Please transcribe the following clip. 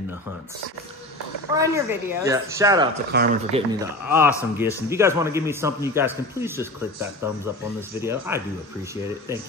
The hunts. Or on your videos. Yeah, shout out to Carmen for getting me the awesome gifts. And if you guys want to give me something, you guys can please just click that thumbs up on this video. I do appreciate it. Thank